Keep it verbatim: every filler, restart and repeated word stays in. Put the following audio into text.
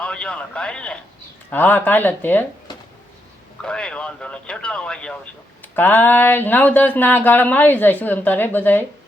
આવજો ને કાલ ને? હા, કાલે જ તે. કઈ વાંધો નહીં. કેટલા વાગે આવશો? કાલ નવ દસ ના ગાળામાં આવી જઈશું તમ તારે બધાય.